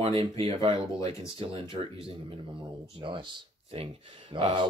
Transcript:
MP available, they can still enter it using the minimum rules. Nice. Thing. Nice.